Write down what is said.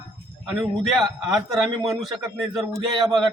आणि उद्या, आज तर आम्ही म्हणू शकत नाही, जर उद्या या भागात.